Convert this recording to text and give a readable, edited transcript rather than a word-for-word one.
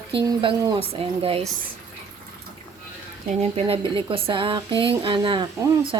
Aking bangus. Ayan guys. Yan yung pinabili ko sa aking anak.